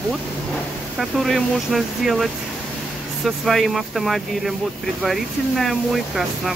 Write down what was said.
Которые можно сделать со своим автомобилем. Вот предварительная мойка, основная.